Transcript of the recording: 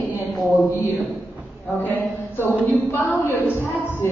In or year. Okay? So when you file your taxes,